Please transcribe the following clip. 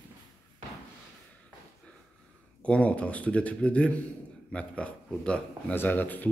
Qonaq otağı studiya tiplidir. Mətbəx burada nəzərdə tutulub.